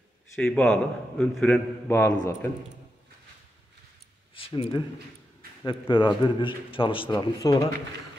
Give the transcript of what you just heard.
Şey bağlı, ön fren bağlı zaten. Şimdi hep beraber bir çalıştıralım. Sonra